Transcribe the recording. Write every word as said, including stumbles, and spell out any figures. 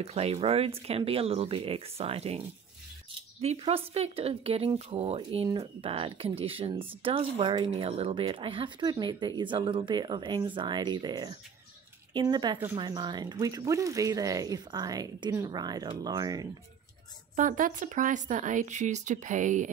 Clay roads can be a little bit exciting. The prospect of getting caught in bad conditions does worry me a little bit. I have to admit there is a little bit of anxiety there in the back of my mind, which wouldn't be there if I didn't ride alone. But that's a price that I choose to pay.